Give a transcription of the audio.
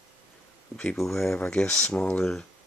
People who have, I guess, smaller